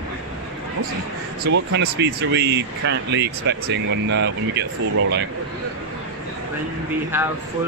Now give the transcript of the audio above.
Awesome. So what kind of speeds are we currently expecting when we get a full rollout? When we have full